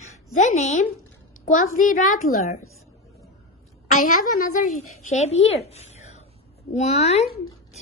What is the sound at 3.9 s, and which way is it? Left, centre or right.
Speech, left.